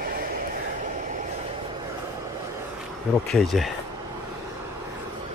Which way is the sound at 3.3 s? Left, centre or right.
Centre.